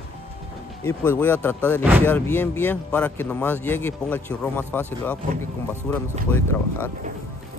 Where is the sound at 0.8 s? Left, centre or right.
Centre.